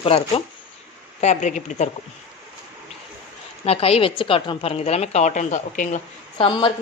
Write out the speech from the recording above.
சூப்பராக இருக்கும். ஃபேப்ரிக் இப்படி தான் இருக்கும். நான் கை வச்சு காட்டுறேன் பாருங்கள். இதெல்லாமே காட்டன் தான், ஓகேங்களா? சம்மருக்கு.